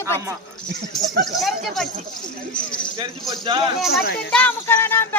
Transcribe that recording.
ஆமா. தெரிஞ்சு போச்சு. தெரிஞ்சு போச்சா? என்னைய மட்டும்தான் அமுக்க வேணாம்.